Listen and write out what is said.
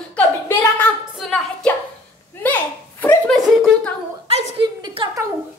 कभी मेरा नाम सुना है क्या? मैं फ्रिज में से खोलता हूँ, आइसक्रीम निकालता हूँ।